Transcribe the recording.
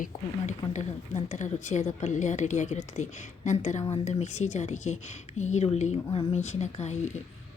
ಮಾಡಿಕೊಂಡ ನಂತರ ರುಚಿಯಾದ ಪಲ್ಯ ರೆಡಿಯಾಗಿರುತ್ತದೆ. ನಂತರ ಒಂದು ಮಿಕ್ಸಿ ಜಾರಿಗೆ ಈರುಳ್ಳಿ, ಮೆಣಸಿನಕಾಯಿ.